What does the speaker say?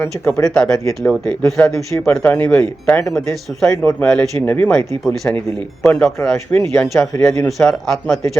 कपडे ताब्यात घेतले होते. दुसऱ्या दिवशी पडताळणीवेळी पॅन्टमध्ये सुसाईड नोट मिळाल्याची नवी माहिती पोलिसांनी दिली. पण डॉक्टर अश्विन यांच्या फिर्यादीनुसार आत्महत्येच्या